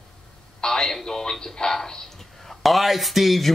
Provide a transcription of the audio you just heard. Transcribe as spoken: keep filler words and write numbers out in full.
I am going to pass. All right, Steve, you